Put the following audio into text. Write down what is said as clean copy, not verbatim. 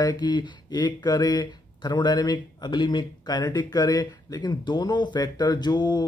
है कि एक करे थर्मोडायनेमिक, अगली में काइनेटिक करे, लेकिन दोनों फैक्टर जो